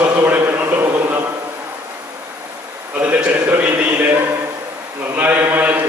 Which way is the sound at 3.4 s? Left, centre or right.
Right.